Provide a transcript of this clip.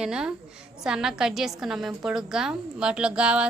నేను సన్నగా కట్ చేసుకున్నాం మేము పొడుగ్గా. వాటిలో గావా.